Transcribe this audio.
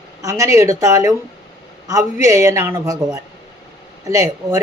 അങ്ങനെ എടുത്താലും അവ്യയനാണ് ഭഗവാൻ, അല്ലേ?